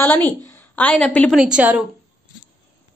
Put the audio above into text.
ఆయన పిలుపునిచ్చారు.